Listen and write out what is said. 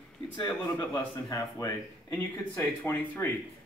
You'd say a little bit less than halfway, and you could say 23.